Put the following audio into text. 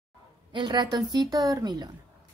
El ratoncito dormilón.